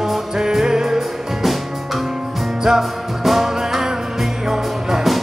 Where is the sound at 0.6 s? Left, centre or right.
Centre.